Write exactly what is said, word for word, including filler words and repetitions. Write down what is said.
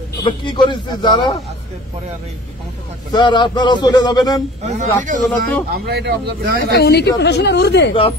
আমরা কি করেছি যারা? স্যার আপনারা চলে যাবেন রাত্রিবেলা তো। আমরা এটা অবজারভেশন। উনি কি প্রশাসনের ঊর্ধ্বে?